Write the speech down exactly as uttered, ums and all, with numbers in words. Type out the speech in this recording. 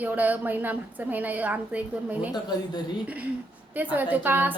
एवढा महिना, मागचा महिना, आमचं एक दोन महिने होतं कधीतरी. तेच तो का.